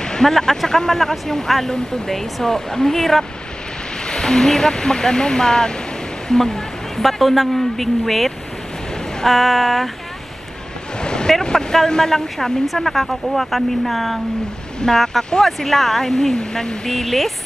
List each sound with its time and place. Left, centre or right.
0.0 s speech: centre
7.0 s speech: centre
11.0 s a sound: left
11.6 s speech: centre
14.8 s speech: centre